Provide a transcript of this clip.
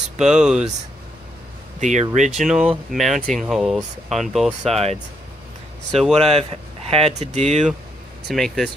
Expose the original mounting holes on both sides. So what I've had to do to make this